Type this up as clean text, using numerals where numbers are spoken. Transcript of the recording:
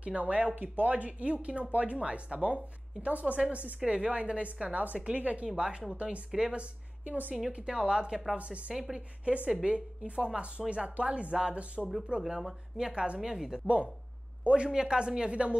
Que não é, o que pode e o que não pode mais, tá bom? Então, se você não se inscreveu ainda nesse canal, você clica aqui embaixo no botão inscreva-se e no sininho que tem ao lado, que é para você sempre receber informações atualizadas sobre o programa Minha Casa Minha Vida. Bom, hoje o Minha Casa Minha Vida